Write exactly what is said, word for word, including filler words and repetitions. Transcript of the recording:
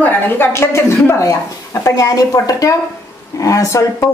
പറയണമെങ്കിൽ കട്ട്ലറ്റ് എന്നും പറയാം. അപ്പം ഞാൻ ഈ പൊട്ടറ്റോ സ്വല്പം.